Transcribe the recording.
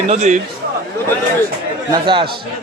নদীর না চাষ?